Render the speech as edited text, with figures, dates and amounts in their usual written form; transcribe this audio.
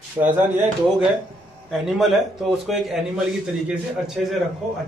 तो ऐसा नहीं है, डॉग है, एनिमल है, तो उसको एक एनिमल की तरीके से अच्छे से रखो।